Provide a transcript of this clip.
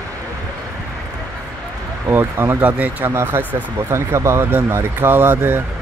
O ana qadın heykəlinin arxa hissəsi botanika bağıdır, Narikaladır.